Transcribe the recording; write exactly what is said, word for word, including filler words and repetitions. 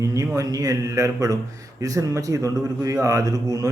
ഇനിയും ഇനിയും എല്ലാവരും പെടും. ഈ സിനിമ ചെയ്തുകൊണ്ട് ഇവർക്ക് യാതൊരു ഗുണവും.